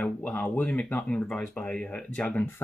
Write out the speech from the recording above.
William McNaughton, revised by Jiageng.